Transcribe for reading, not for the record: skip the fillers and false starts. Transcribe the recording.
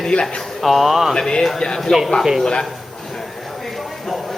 นี้แหละ อ๋อ แต่นี้อยากให้ลองปรับดูแล้ว